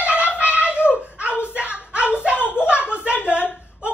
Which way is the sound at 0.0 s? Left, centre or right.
Right.